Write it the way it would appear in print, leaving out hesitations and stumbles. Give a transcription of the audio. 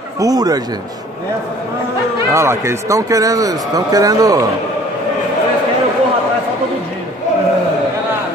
Pura, gente. Olha lá, que eles estão querendo. Eles querem eu corro atrás só todo dia.